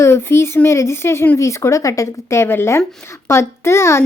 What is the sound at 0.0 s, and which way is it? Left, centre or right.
A woman's voice, left.